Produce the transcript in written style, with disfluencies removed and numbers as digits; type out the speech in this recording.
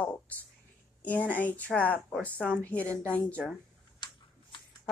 In a trap or some hidden danger.